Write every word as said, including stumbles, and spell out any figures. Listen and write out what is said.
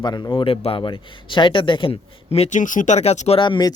পারেন। ওরে বাবারে, শাড়িটা দেখেন, ম্যাচিং সুতার কাজ করা।